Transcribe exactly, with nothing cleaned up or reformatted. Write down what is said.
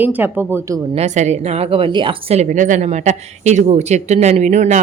ఏం చెప్పబోతూ ఉన్నా సరే నాగవల్లి అస్సలు వినదన్నమాట. ఇదిగో చెప్తున్నాను విను, నా.